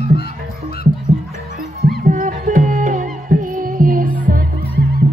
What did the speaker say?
Kabeh pisan.